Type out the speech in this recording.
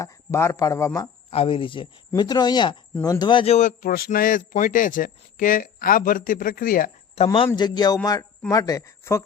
બહાર પાડવામાં આવેલી છે. મિત્રો, અહીંયા નોંધવા જેવો એક પ્રશ્ન એ પોઈન્ટ એ છે કે આ ભરતી પ્રક્રિયા તમામ જગ્યાઓમાં માટે ફક્ત.